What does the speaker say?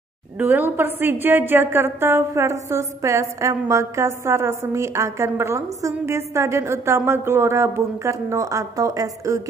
Duel Persija Jakarta versus PSM Makassar resmi akan berlangsung di Stadion Utama Gelora Bung Karno atau SUGBK